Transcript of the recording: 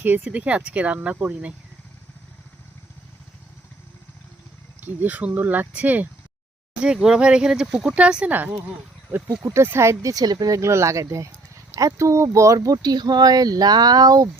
খেয়েছি দেখে আজকে রান্না করি নাই। কি যে সুন্দর লাগছে। যে গোরা ভাইয়ের এখানে যে পুকুরটা আছে না, ওই পুকুরটা সাইড দিয়ে ছেলেপেলেগুলো লাগাই দেয়। এত বরবটি হয়, লাউ।